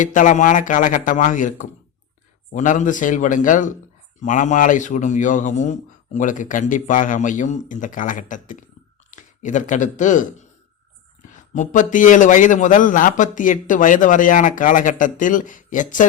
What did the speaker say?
அடித்தளமான காலகட்டமாக இருக்கும். உணர்ந்து செயல்படுங்கள். மணமாலை சூடும் யோகமும் உங்களுக்கு கண்டிப்பாக அமையும் இந்த காலகட்டத்தில். இதற்கடுத்து 37 வயது முதல் 48 வயது வரையான காலகட்டத்தில்.